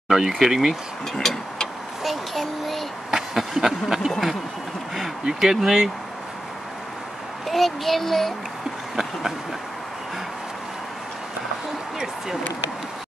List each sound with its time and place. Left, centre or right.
0.1 s speech: centre
1.2 s vehicle: centre
3.1 s a sound: centre
4.9 s speech: centre
7.4 s a child's voice: centre